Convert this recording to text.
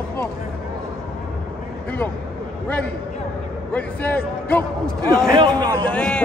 Here we go. Ready. Ready, set, go. Hell no.